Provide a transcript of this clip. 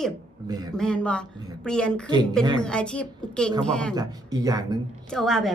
พ แม่น แม่นบ่ แม่น เปลี่ยนขึ้นเป็นมืออาชีพ เก่งแฮง คำว่าคำจา อีกอย่างหนึ่ง เจ้าว่าแบบ